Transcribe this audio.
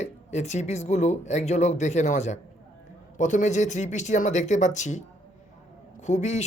এই থ্রি পিসগুলো এক ঝলক দেখে নেওয়া যাক। প্রথমে যে থ্রি পিসটি আমরা দেখতে পাচ্ছি, খুবই।